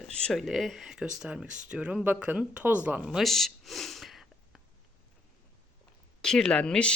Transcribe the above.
Şöyle göstermek istiyorum. Bakın tozlanmış, kirlenmiş.